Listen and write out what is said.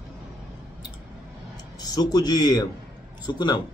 Suco de... Suco não.